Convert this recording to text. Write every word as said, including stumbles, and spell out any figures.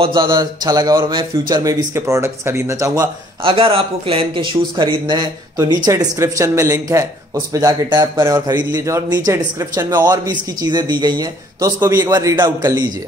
बहुत ज़्यादा अच्छा लगा और मैं फ्यूचर में भी इसके प्रोडक्ट्स खरीदना चाहूँगा। अगर आपको क्लैन के शूज़ खरीदने हैं तो नीचे डिस्क्रिप्शन में लिंक है, उस पर जाके टैप करें और खरीद लीजिए। और नीचे डिस्क्रिप्शन में और भी इसकी चीज़ें दी गई हैं तो उसको भी एक बार रीड आउट कर लीजिए।